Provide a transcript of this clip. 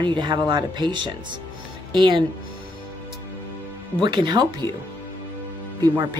You to have a lot of patience. And what can help you be more